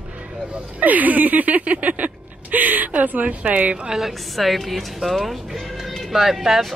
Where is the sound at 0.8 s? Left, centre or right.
Right.